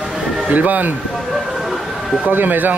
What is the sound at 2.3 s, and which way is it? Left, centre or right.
Speech, right.